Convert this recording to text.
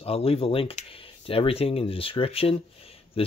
I'll leave a link to everything in the description.